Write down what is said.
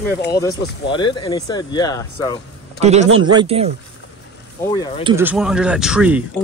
If all this was flooded, and he said yeah, so. Dude, there's one right there. Oh yeah, right there. Dude, there's one under that tree.